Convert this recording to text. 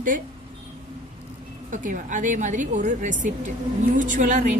ஓகேவா? அதே மாதிரி ஒரு ரெசிப்ட் மியூச்சுவலாக.